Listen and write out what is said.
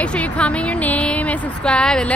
Make sure you comment your name and subscribe.